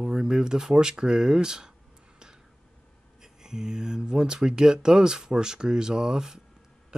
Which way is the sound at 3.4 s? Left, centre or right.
Centre.